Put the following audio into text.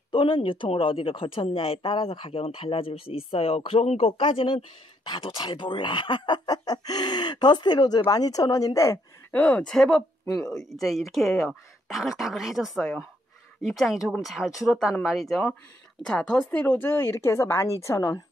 또는 유통을 어디를 거쳤냐에 따라서 가격은 달라질 수 있어요. 그런 것까지는 나도 잘 몰라. 더스티로즈 12,000원인데 제법 이제 이렇게 해요. 따글따글 해졌어요. 입장이 조금 잘 줄었다는 말이죠. 자, 더스티로즈 이렇게 해서 12,000원.